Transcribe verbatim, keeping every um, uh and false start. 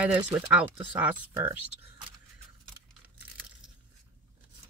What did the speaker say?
This without the sauce first.